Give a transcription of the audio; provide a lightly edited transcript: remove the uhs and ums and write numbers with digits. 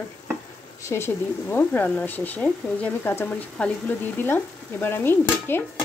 শেষে দিয়ে দেবো, রান্নার শেষে। এই যে আমি কাঁচামরিচ ফালিগুলো দিয়ে দিলাম। এবার আমি ঢেকে।